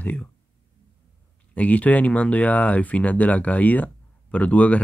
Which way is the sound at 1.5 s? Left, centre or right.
Left.